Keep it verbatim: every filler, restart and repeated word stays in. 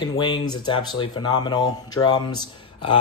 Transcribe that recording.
Wings, it's absolutely phenomenal. Drums.